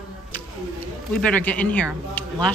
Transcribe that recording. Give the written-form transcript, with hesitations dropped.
We better get in here. Last